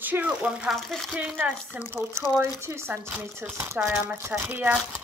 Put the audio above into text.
Two at £1.50, nice simple toy, 2 centimetres diameter here.